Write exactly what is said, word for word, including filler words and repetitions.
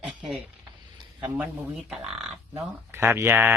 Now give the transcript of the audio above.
คันมันบ่มีตลาดเนาะ ครับยาย.